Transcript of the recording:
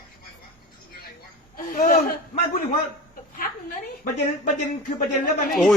เออไม่พูดถึงว่า พักหนึ่งแล้วนี่ ประเด็นคือประเด็นแล้วมันไม่มี โอ้ย